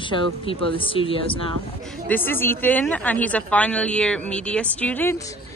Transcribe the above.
Show people the studios now. This is Ethan, and he's a final year media student.